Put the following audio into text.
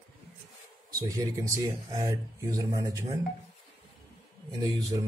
So here you can see add user management. In the user